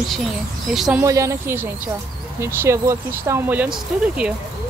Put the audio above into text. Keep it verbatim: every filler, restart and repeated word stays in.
Eles estão molhando aqui, gente, ó. A gente chegou aqui, estão molhando isso tudo aqui, ó.